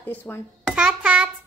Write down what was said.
This one. Tat tat.